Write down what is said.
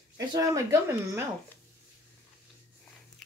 I still have my gum in my mouth.